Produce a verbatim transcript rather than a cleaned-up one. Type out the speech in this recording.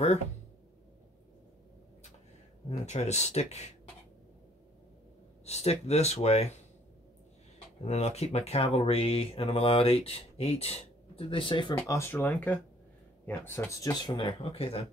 I'm going to try to stick stick this way, and then I'll keep my cavalry, and I'm allowed eight, eight, did they say from Ostrolenka? Yeah, so it's just from there. Okay then.